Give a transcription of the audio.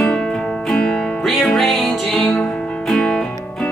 Rearranging.